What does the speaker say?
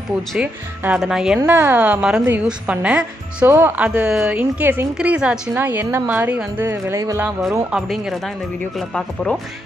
பூச்சி, அதை நான் என்ன மருந்து யூஸ் பண்ணேன், ஸோ அது in case increase ஆச்சுன்னா என்ன மாதிரி வந்து விளைவெல்லாம் வரும் அப்படிங்கிறதான் இந்த வீடியோக்குள்ளே பார்க்க போகிறோம்.